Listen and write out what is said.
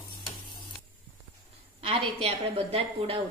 આ રીતે આપણે બધા જ પૂડા.